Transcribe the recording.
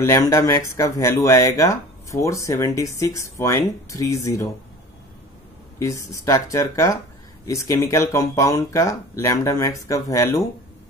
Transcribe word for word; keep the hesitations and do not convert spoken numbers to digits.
Lambda max का value आएगा four seventy six point three zero। इस स्ट्रक्चर का, इस केमिकल कंपाउंड का लैम्डा मैक्स का वैल्यू।